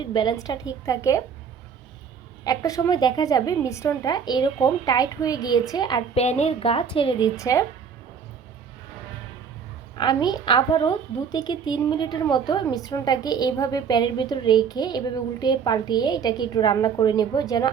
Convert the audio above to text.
ব্যালেন্সটা ঠিক থাকে। একটা সময় দেখা যাবে মিশ্রণটা এরকম টাইট হয়ে গিয়েছে আর প্যানের গা ছেড়ে দিচ্ছে। আমি আবারও 2 থেকে 3 মিনিটের মতো মিশ্রণটাকে এইভাবে প্যানের ভিতর রেখে এভাবে উল্টে পাল্টিয়ে এটাকে একটু রান্না করে নেব, যেন